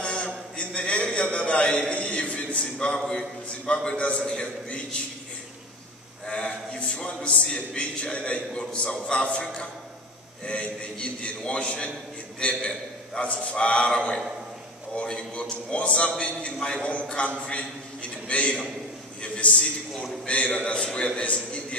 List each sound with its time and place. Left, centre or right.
0.0 s a sound: left
3.6 s a man's voice: left
6.2 s a man's voice: left
10.4 s a man's voice: left
19.2 s a sound: left
20.2 s a man's voice: left